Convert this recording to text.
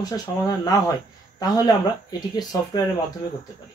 সমস্যার সমাধান না হয় তাহলে আমরা এটিকে সফটওয়্যারের মাধ্যমে করতে পারি।